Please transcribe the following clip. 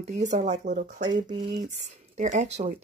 These are like little clay beads. They're